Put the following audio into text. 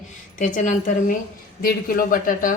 त्याच्यानंतर मी 1.5 किलो बटाटा.